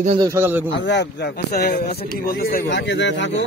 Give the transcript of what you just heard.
সকালে। আচ্ছা আচ্ছা, কি বলতে চাই? থাকে।